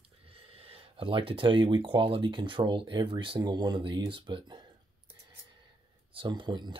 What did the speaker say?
I'd like to tell you we quality control every single one of these, but at some point in